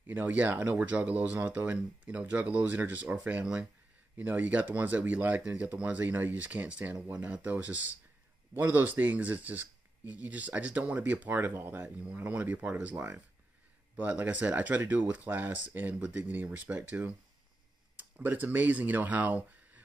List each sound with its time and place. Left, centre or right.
0.0 s speech: right